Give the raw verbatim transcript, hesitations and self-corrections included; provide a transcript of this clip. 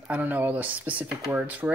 I don't know all the specific words for it.